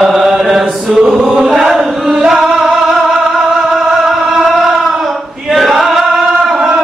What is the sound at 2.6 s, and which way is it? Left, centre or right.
Music, centre.